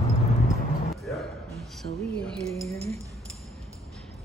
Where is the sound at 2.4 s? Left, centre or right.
Centre.